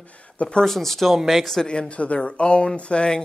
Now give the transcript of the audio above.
The person still makes it into their own thing.